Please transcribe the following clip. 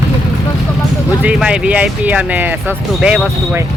ગુજરીમાં VIP અને સસ્તું બે વસ્તુ હોય.